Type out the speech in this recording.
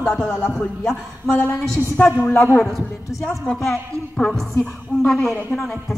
Dato dalla follia, ma dalla necessità di un lavoro sull'entusiasmo che è imporsi un dovere che non è